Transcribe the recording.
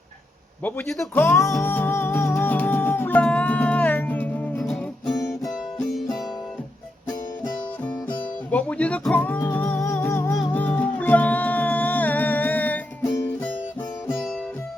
Babu jita khom leng. Babu jita khom leng.